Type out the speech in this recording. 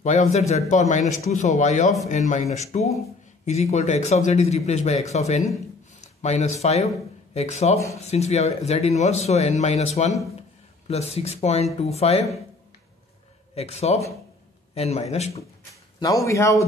Y of z, z power minus 2, so y of n minus 2 is equal to x of z is replaced by x of n minus 5 x of, since we have z inverse, so n minus 1 plus 6.25 x of n minus 2. Now we have